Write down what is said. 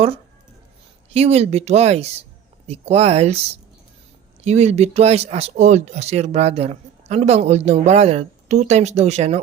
He will be twice. Equals, he will be twice as old as her brother. Ano bang old ng brother? 2 times daw siya ng